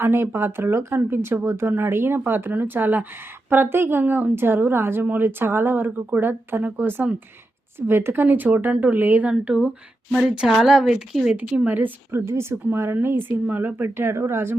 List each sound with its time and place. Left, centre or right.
0.0 s speech: right
0.9 s speech: right
9.3 s a woman's voice: centre
11.3 s speech: right
12.1 s speech: right